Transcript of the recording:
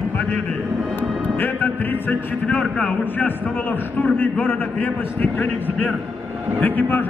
Победы. Эта 34-ка участвовала в штурме города-крепости Кёнигсберг. Экипаж.